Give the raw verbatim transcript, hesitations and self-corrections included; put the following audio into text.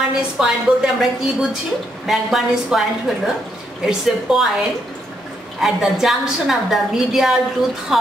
ম্যাকবার্নিস point বলতে আমরা কি বুঝি? ম্যাকবার্নিস পয়েন্ট হলো it's a point at the junction of the medial two.